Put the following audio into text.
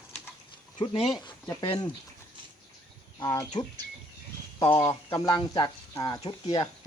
ชุดนี้จะเป็น ชุด ต่อกำลังจากชุดเกียร์